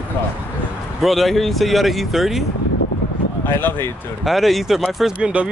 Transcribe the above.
Bro, did I hear you say you had an E30? I love E30. I had an E30. My first BMW.